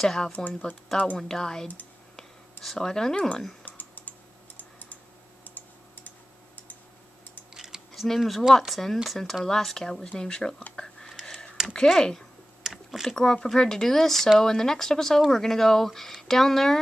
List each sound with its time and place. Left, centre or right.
0.0 s speech: centre
0.3 s speech: left
1.1 s speech: centre
3.6 s typing: left
4.6 s tick-tock: left
7.5 s a sound: centre
7.9 s speech: centre
10.8 s a sound: centre
11.7 s speech: centre
12.6 s a sound: centre
13.1 s speech: centre